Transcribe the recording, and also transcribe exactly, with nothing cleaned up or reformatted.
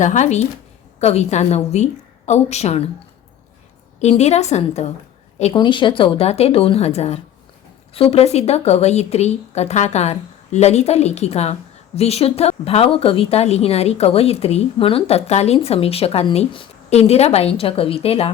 दहावी, कविता नववी, औक्षण. इंदिरा संत, एकोणीसशे चौदा ते दोन हजार. सुप्रसिद्ध कवयित्री, कथाकार, ललित लेखिका, विशुद्ध भावकविता लिहिणारी कवयित्री म्हणून तत्कालीन समीक्षकांनी इंदिराबाईंच्या कवितेला.